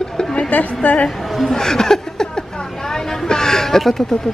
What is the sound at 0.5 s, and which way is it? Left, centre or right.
Speech, left.